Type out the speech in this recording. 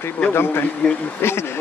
People are dumping.